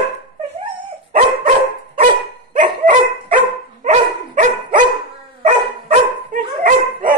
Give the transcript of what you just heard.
(no speech)